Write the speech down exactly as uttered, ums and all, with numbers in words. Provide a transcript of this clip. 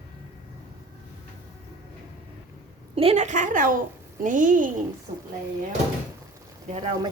นี่นะคะเรานี่สุกแล้ว เดี๋ยวเรามา